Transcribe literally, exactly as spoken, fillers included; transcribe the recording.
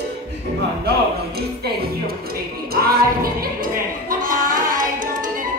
Oh, no, no, you stay here with the baby. I will take you to Granny. I don't need any.